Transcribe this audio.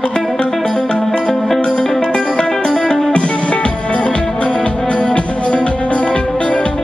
(no speech)